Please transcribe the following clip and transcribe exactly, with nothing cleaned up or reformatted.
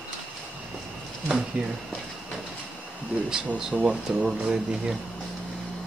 And here, there is also water already here.